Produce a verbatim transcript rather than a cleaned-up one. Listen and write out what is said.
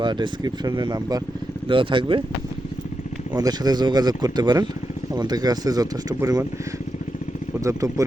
বা ডেসক্রিপশনে নাম্বার দেওয়া থাকবে, আমাদের সাথে যোগাযোগ করতে পারেন। আমাদের কাছে যথেষ্ট পরিমাণ পর্যাপ্ত।